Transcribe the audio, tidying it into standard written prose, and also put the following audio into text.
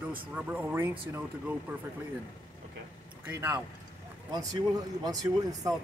Those rubber O-rings, you know, to go perfectly in. Okay. Okay, now, once you will install